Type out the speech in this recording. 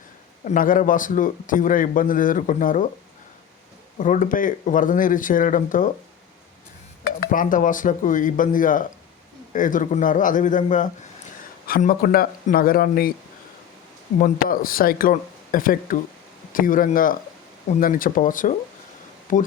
నగరవాసులు తీవ్ర ఇబ్బందులు ఎదుర్కొన్నారు. రోడ్డుపై వరద నీరు చేరడంతో ప్రాంతవాసులకు ఇబ్బందిగా ఎదుర్కొన్నారు. అదేవిధంగా హన్మకొండ నగరాన్ని మొంథా సైక్లోన్ ఎఫెక్ట్ తీవ్రంగా ఉందని చెప్పవచ్చు. పూర్తి.